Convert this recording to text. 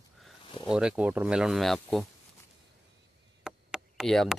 तो और एक वाटरमेलन में आपको ये आप।